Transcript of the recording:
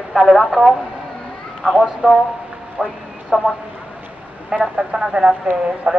Calorazo, agosto, hoy somos menos personas de las que solemos.